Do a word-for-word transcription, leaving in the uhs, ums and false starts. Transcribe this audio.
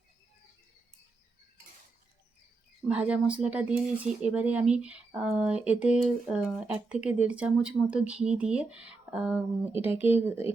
ভাজা মশলাটা দিয়ে দিয়েছি। এবারে আমি এতে এক থেকে দেড় চামচ মতো ঘি দিয়ে এটাকে।